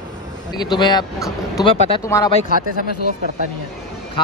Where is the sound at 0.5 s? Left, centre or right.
Centre.